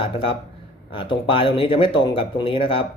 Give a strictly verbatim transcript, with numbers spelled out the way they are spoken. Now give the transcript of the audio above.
นะครับ ตรงปลายตรงนี้จะไม่ตรงกับตรงนี้นะครับ